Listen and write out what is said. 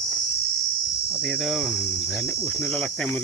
आता इथं भयानक उष्णता लागते.